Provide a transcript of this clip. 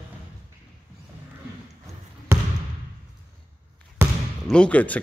Luka to